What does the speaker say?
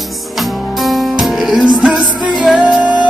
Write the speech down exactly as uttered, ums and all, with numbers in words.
Is this the end?